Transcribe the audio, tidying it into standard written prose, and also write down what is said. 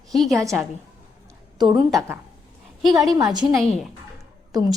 ही घ्या चावी, तोडून टाका. ही गाडी माझी नाही आहे. तुमची.